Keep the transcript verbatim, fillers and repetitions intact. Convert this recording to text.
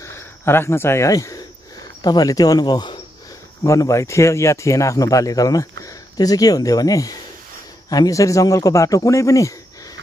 राख्न चाहेँ है। तपाईँहरूले त्यो अनुभव गर्नुभएको थियो या थिएन आफ्नो बाल्यकालमा? त्यो चाहिँ के हुन्थ्यो भने हामी यसरी जङ्गलको बाटो कुनै पनि।